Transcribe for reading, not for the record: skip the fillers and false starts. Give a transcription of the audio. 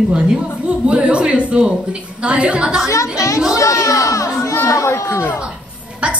거 아니야? 뭐예요? 목소리였어. 근데 나예요? 아, 나 아닌데? 시아 마이크.